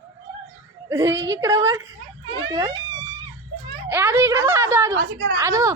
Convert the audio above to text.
इकडं बघ, इकडं. ए आदू, इकडे बघ. आदू, आदू, आदू.